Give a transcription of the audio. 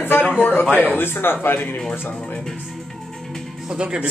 Fighting more? Okay, at least we're not fighting any more salamanders. Well, don't get me